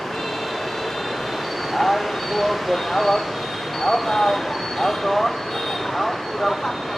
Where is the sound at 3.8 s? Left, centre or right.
Centre.